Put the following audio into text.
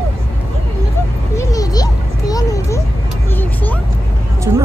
ये लीजिए, ये लीजिए।